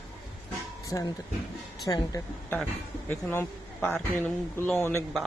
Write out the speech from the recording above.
Central park. এখানে parking গুলো অনেক।